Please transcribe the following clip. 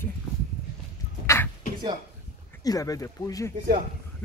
Ah, il avait des projets.